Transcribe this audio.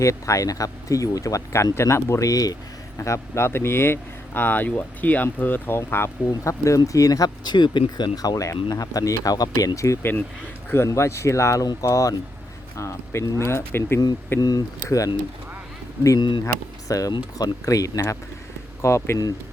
ทศไทยนะครับ ที่อยู่จังหวัดกาญจนบุรีนะครับ แล้วตอนนี้ อยู่ที่อำเภอทองผาภูมิครับเดิมทีนะครับ ชื่อเป็นเขื่อนเขาแหลมนะครับ ตอนนี้เขาก็เปลี่ยนชื่อเป็นเขื่อนวชิราลงกรณ์ เป็นเนื้อเป็นเขื่อน ดินครับเสริมคอนกรีตนะครับ ก็เป็น